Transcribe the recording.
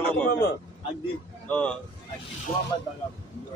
Akomanman. Ak de. Ak de.